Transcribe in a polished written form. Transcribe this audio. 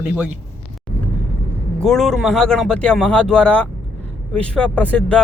ಹೋಗಿ. ಗೂಳೂರು ಮಹಾಗಣಪತಿಯ ಮಹಾದ್ವಾರ, ವಿಶ್ವ ಪ್ರಸಿದ್ಧ.